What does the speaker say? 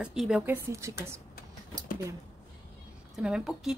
Y veo que sí, chicas. Vean. Se me ven poquito.